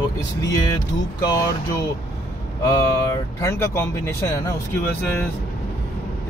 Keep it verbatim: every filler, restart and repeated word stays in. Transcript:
तो इसलिए धूप का और जो ठंड का कॉम्बिनेशन है ना, उसकी वजह से।